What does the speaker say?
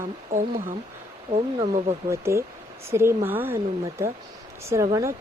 ओम हम ओम नमो भगवते श्री महाहनुमत श्रवण.